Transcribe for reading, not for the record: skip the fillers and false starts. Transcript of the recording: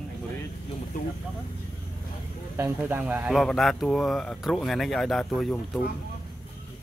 យកមកទូ តែធ្វើតាម ធ្លាប់ដើរតួគ្រក់ថ្ងៃនេះគេឲ្យដើរតួយមទូត។